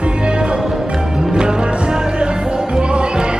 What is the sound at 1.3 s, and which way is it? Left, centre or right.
Music, right.